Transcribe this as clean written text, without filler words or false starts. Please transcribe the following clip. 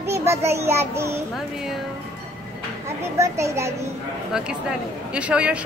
Happy birthday, Daddy. Love you. Happy birthday, Daddy. Go kiss Daddy. You show your